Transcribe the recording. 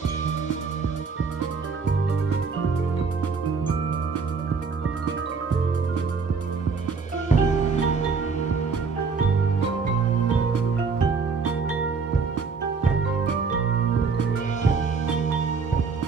(no speech)